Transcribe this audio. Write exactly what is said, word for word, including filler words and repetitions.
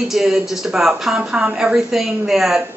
Did just about pom-pom everything that